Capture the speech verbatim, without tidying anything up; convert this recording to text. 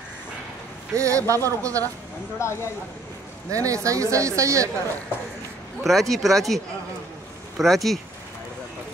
ए, ए बाबा रुको जरा। थोड़ा आगे आइए। नहीं नहीं सही सही सही है। प्राची प्राची प्राची।